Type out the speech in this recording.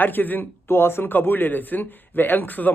Herkesin duasını kabul eylesin ve en kısa